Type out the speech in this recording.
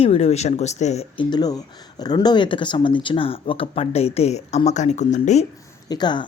ఈ వీడియో విషయానికి వస్తే ఇందులో రెండవ ఈతకు సంబంధించిన ఒక పడ్డ అయితే అమ్మకానికి ఉందండి. ఇక.